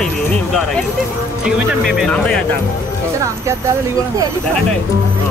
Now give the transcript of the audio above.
නේ උදාරයි. ඒක මචං මේ නම්බර් එකක් දාමු. එතන අංකයක් දාලා ලිව්වනම් දැනට.